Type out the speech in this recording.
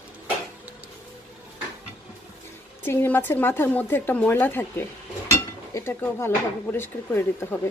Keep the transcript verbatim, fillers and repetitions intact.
চিংড়ি মাছের মাথার মধ্যে একটা ময়লা থাকে, এটাকেও ভালোভাবে পরিষ্কার করে নিতে হবে।